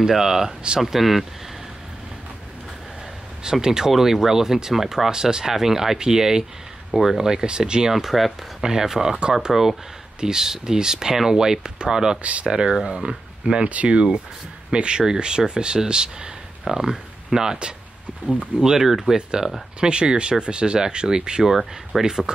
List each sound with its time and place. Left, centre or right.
0.0 s speech: centre
3.6 s speech: centre
7.9 s speech: centre
12.2 s speech: right
12.4 s speech: centre
13.7 s speech: right
21.5 s speech: centre
22.0 s speech: centre